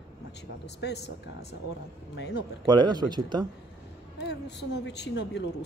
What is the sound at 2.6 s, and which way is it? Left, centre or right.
Speech, centre.